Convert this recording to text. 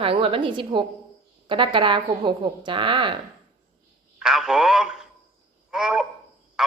ค่ะ งวดวันที่ 16 กรกฎาคม 66 จ้า ครับผม โอ้ เอ